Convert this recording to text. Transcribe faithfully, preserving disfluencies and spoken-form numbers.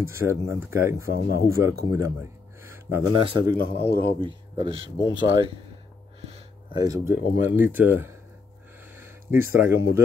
Te zetten en te kijken van, nou, hoe ver kom je daarmee. Nou, daarnaast heb ik nog een andere hobby, dat is bonsai. Hij is op dit moment niet, uh, niet strak een model.